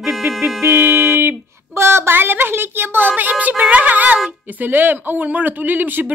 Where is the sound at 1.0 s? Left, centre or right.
Right.